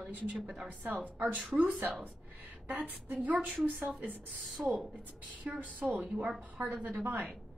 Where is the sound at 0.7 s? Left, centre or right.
Right.